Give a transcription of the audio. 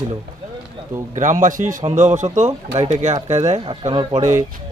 ছিল। তো গ্রামবাসী সন্দেহবশত গাড়িটাকে আটকায় দেয়। আটকানোর পরে